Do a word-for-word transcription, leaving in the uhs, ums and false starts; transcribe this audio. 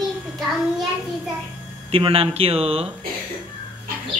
तिम्रो नाम के हो?